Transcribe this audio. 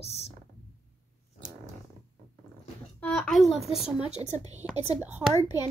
I love this so much. It's a hard pan.